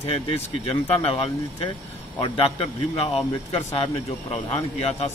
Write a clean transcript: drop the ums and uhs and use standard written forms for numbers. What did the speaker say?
है, देश की जनता लाभान्वित है। और डॉक्टर भीमराव अंबेडकर साहब ने जो प्रावधान किया था।